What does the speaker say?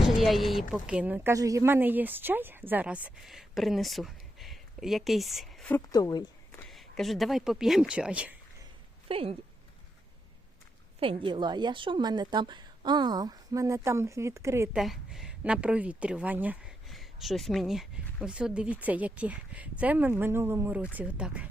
Я її покину. Кажу, в мене є чай, зараз принесу, якийсь фруктовий. Кажу, давай поп'ємо чай. Фенді. Фенді лає, що в мене там? А, в мене там відкрите на провітрювання. Щось мені. Ось от дивіться, які. Це ми в минулому році отак.